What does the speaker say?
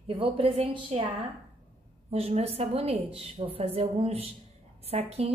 E vou presentear os meus sabonetes. Vou fazer alguns saquinhos.